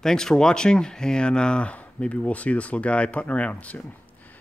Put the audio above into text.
Thanks for watching, and maybe we'll see this little guy putting around soon.